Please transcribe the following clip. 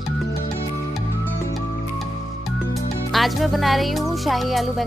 आज मैं बना रही हूँ शाही आलू।